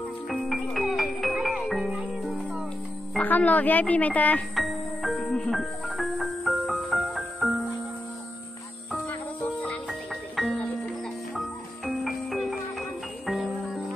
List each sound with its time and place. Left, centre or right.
0.3 s music: centre
3.2 s speech: left
4.6 s music: centre
5.2 s music: centre
5.9 s music: centre
9.8 s music: centre